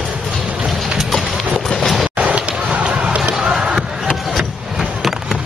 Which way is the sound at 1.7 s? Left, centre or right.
Centre.